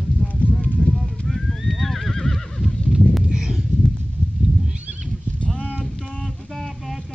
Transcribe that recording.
Check other vehicles, over.